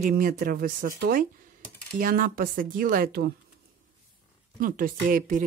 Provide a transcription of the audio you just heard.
Метра высотой. И она посадила эту, ну, то есть я ей